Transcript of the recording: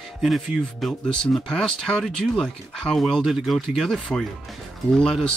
And if you've built this in the past, how did you like it? How well did it go together for you? Let us